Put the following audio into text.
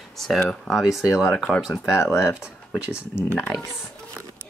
So obviously a lot of carbs and fat left, which is nice.